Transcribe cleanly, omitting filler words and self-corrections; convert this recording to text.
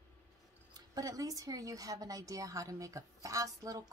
But at least here you have an idea how to make a fast little